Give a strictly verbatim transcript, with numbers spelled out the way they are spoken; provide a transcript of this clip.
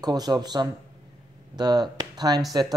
Because of some the time setup.